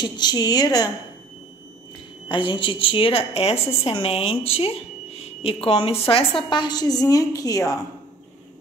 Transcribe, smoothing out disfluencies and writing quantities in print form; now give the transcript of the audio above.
A gente tira essa semente e come só essa partezinha aqui, ó.